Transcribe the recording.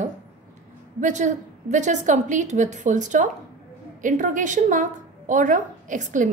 Which is complete with full stop, interrogation mark or a exclamation.